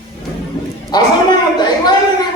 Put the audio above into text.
అసలు మనం దైవాన్ని.